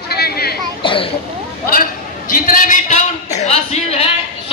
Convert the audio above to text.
और जितने भी टाउन वासी है।